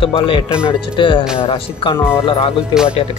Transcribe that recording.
பாலில் 8 ரன் அடிச்சுட்டு ரஷீத் கான் ஓவரில் ராகுல் திவாட்டியாட்ட.